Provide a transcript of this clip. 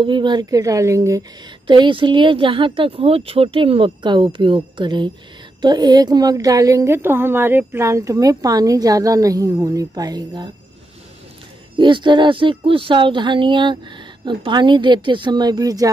भी भर के डालेंगे। तो इसलिए जहाँ तक हो छोटे मग का उपयोग करें। तो एक मग डालेंगे तो हमारे प्लांट में पानी ज़्यादा नहीं होने पाएगा। इस तरह से कुछ सावधानियाँ पानी देते समय भी।